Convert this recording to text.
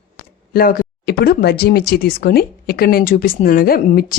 ఇలా ఇప్పుడు బజ్జీ మిర్చి తీసుకొని ఇక్కడ నేను చూపిస్తున్నానుగా మిర్చి.